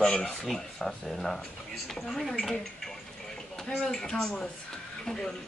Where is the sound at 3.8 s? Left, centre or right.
Centre.